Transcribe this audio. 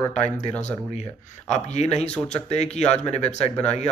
Time देना ज़रूरी है। आप ये नहीं सोच सकते कि आज मैंने वेबसाइट बनाई है।